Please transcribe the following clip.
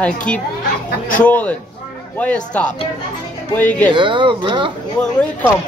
And keep trolling? Why you stop? Where you get? Yeah, bro. Where you come